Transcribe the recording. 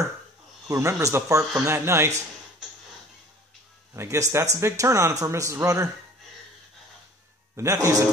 Who remembers the fart from that night. And I guess that's a big turn on for Mrs. Rudder. The nephew's a